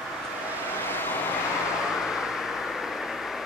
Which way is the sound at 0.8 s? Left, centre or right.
Left.